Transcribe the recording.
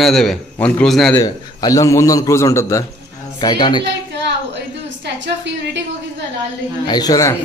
ಅದೇವೆ, ಒಂದು ಕ್ರೂಸ್ನೇ ಅದೇವೆ. ಅಲ್ಲೊಂದು ಮುಂದೊಂದು ಕ್ರೂಸ್ ಹೊಂಟದ, ಟೈಟಾನಿಕ್. ಇದು ಸ್ಟ್ಯಾಚು ಆಫ್ ಯೂನಿಟಿಗೆ ಹೋಗಿದ್ವಲ್ಲ ಅಲ್ಲಿ. ಐಶ್ವರ್ಯ.